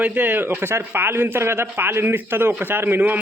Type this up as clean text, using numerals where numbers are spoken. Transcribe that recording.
అయితే ఒకసారి పాలు వింటారు కదా, పాలు ఎన్ని ఇస్తుందో ఒకసారి మినిమం.